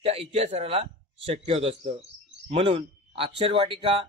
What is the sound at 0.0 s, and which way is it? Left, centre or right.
A man's voice, right.